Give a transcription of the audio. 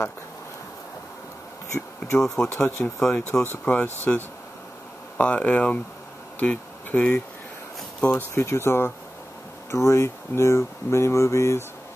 Joyful, touching, funny, total surprise, says IMDb. Bonus features are 3 new mini movies.